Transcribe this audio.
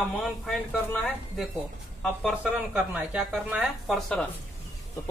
मान फाइंड करना है। देखो अब प्रसरण करना है, क्या करना है, प्रसरण। तो।